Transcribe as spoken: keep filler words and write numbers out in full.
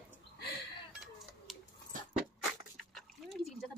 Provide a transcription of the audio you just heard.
गिदिर गिदिर।